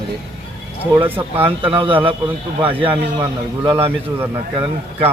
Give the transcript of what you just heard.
थोडासा ताणतणाव झाला, परंतु बाजी आम्हीच मारणार, गुलाल आम्हीच उधळणार, कारण काम.